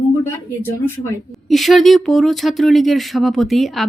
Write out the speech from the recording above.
মঙ্গলবার এ জনসভায় ঈশ্বরদী পৌর ছাত্রলীগের সভাপতি।